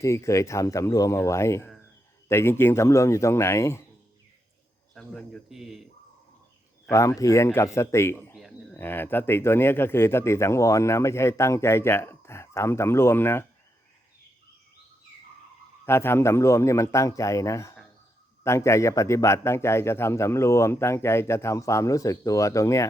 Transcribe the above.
ที่เคยทำสำรวมเอาไว้ แต่จริงๆสำรวมอยู่ตรงไหน สำรวมอยู่ที่ ความเพียรกับสติ ความเพียรนี่แหละ สติตัวนี้ก็คือสติสังวรนะ ไม่ใช่ตั้งใจจะทำสำรวมนะ ถ้าทำสำรวมนี่มันตั้งใจนะ ตั้งใจจะปฏิบัติ ตั้งใจจะทำสำรวม ตั้งใจจะทำความรู้สึกตัวตรงเนี้ย